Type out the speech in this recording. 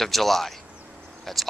Of July. That's